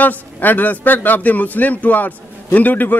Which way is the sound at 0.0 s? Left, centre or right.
Left.